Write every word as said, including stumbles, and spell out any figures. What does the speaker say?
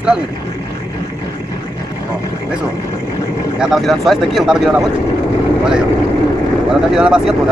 Limpa. Ó, começou. Ela tava virando só essa daqui, não tava virando a outra. Olha aí, ó. Agora tá virando a bacia toda.